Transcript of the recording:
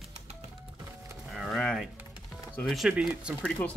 All right. So there should be some pretty cool stuff.